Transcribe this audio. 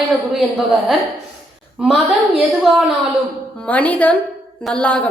குரு என்பவர் மதம் எதுவானாலும் மனிதன் நல்லாக.